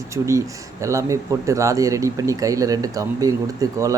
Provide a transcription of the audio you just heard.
சுடி எல்லாமே போட்டு ராதையை ரெடி பண்ணி கையில் ரெண்டு கம்பையும் கொடுத்து கோலம்.